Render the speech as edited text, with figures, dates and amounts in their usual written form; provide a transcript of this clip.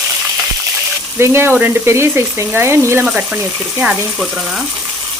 வெங்காயம் ஒரு 2 பெரிய சைஸ் வெங்காயம் நீளமாக கட் பண்ணி வச்சுருக்கேன், அதையும் போட்டுடலாம்.